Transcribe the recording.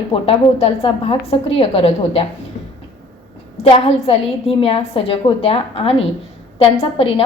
पोटाभोवतालचा भाग सक्रिय करत होत्या. त्या हालचाली धीम्या, सजग होत्या आणि त्यांचा परिणाम.